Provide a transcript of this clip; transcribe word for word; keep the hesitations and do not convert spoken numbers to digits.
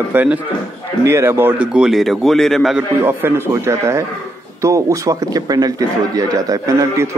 Offence near about the goal area। Goal area में अगर कोई ऑफेंस हो जाता है तो उस वक्त के पेनल्टी थ्रो दिया जाता है। Penalty throw.